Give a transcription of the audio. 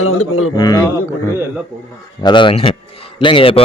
வந்து பொங்கல். அதாங்க இல்லைங்க இப்போ.